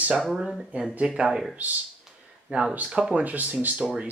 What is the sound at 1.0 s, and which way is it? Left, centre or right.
Speech, centre.